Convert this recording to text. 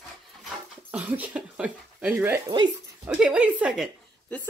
Okay, are you ready? Wait, okay, wait a second. This